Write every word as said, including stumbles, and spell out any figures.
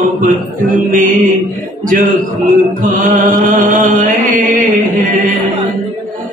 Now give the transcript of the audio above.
मोहब्बत में जख्म खाए हैं।